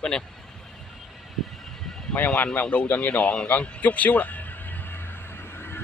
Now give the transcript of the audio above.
Anh em. Mấy ông anh mấy ông đu trên cái đoạn có chút xíu đó.